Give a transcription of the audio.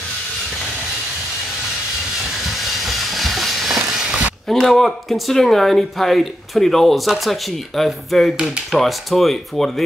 And you know what? Considering I only paid $20, that's actually a very good price toy for what it